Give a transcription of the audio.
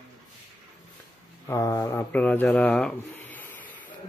আর আপনারা যারা